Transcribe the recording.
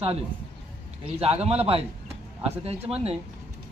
चालू आहे. तर ही जागा मला पाहिजे असं त्यांचं म्हणणं आहे.